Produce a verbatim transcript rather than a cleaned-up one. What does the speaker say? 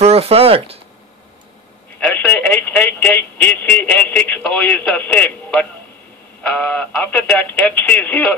For a fact. S A eight eight eight D C A six O is the same, but uh, after that F C zero.